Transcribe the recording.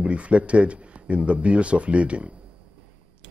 Reflected in the bills of lading.